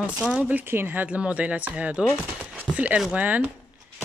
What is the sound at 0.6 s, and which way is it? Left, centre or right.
Speech, right.